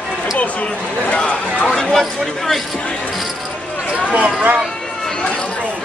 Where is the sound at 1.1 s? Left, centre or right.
Left.